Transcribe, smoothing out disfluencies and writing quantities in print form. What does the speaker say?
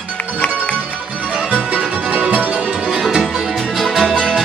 (no speech)